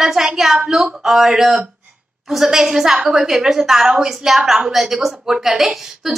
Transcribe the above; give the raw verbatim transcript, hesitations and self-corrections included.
चाहेंगे आप लोग, और हो सकता है इसमें से आपका कोई फेवरेट सितारा हो इसलिए आप राहुल वैद्य को सपोर्ट कर दें। तो।